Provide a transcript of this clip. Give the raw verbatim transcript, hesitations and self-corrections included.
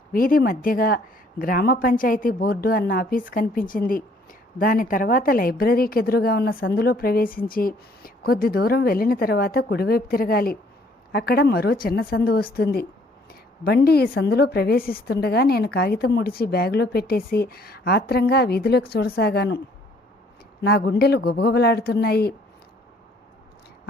వీధి మధ్యగా గ్రామ పంచాయతీ బోర్డు అన్న ఆఫీస్ కనిపించింది. దాని తర్వాత లైబ్రరీకి ఎదురుగా ఉన్న సందులో ప్రవేశించి కొద్ది దూరం వెళ్ళిన తర్వాత కుడివైపు తిరగాలి. అక్కడ మరో చిన్న సందు వస్తుంది. బండి ఈ సందులో ప్రవేశిస్తుండగా నేను కాగితం ముడిచి బ్యాగులో పెట్టేసి ఆత్రంగా వీధిలోకి చూడసాగాను. నా గుండెలు గుబగుబలాడుతున్నాయి.